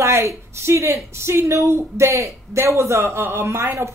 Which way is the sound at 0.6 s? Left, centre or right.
Right.